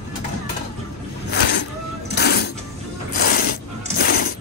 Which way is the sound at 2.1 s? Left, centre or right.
Left.